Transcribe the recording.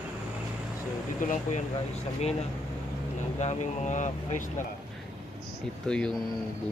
So dito lang po yan guys sa Mina. Ang daming mga fresh na. Ito yung